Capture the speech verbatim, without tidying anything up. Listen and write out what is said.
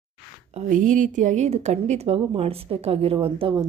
ಈ ರೀತಿಯಾಗಿ ಇದು ಖಂಡಿತವಾಗೂ ಮಾಡಿಸ್ಬೇಕಾಗಿರುವಂಥ ಒಂದು.